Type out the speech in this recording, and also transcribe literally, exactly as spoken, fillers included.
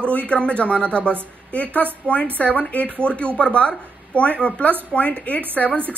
अवरोही क्रम में जमाना था बस। एक था point seven eight four के ऊपर bar plus point eight seven six.